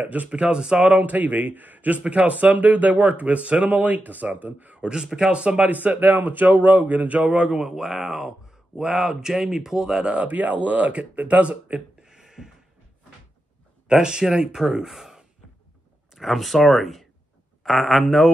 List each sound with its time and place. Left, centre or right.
0.0 s speech: right
0.3 s speech: right
0.8 s speech: right
2.0 s speech: right
3.6 s speech: right
5.3 s speech: right
5.7 s speech: right
7.2 s speech: right
7.8 s speech: centre
10.1 s speech: right
10.9 s speech: right
12.0 s a sound: centre
13.9 s speech: right
16.2 s speech: centre